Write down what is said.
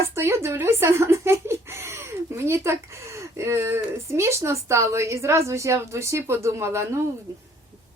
Стою, дивлюся на неї. Мені так смішно стало, і зразу ж я в душі подумала, ну.